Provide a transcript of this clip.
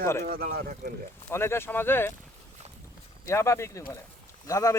করে। অনেকে সমাজে ইয়াবা বিক্রি করে, গাঁজা।